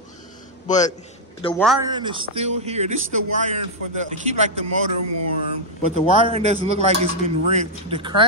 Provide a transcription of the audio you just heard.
But the wiring is still here. This is the wiring for the, to keep like the motor warm. But the wiring doesn't look like it's been ripped. The